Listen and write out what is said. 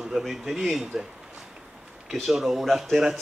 Assolutamente niente, che sono un'alterazione.